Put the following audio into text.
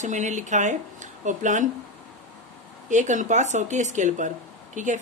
मैंने लिखा है और प्लान 1:100 के स्केल पर, ठीक है।